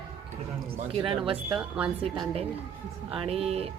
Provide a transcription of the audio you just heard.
किरण वस्त, मानसी तांडेल आणि.